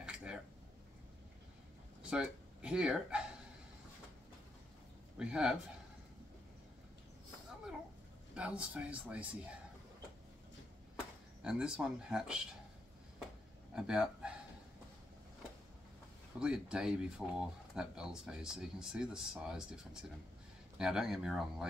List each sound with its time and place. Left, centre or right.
0.0 s a sound: centre
2.0 s speech: centre
5.1 s speech: centre
8.4 s speech: centre
11.4 s speech: centre
13.7 s speech: centre
16.3 s speech: centre